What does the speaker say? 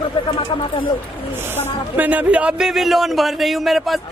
मैंने अभी भी लोन भर रही हूँ, मेरे पास।